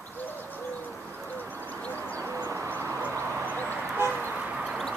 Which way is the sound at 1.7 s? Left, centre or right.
Left.